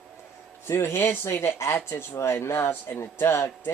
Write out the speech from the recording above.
Through his later actors Roy Mouse and the Duck,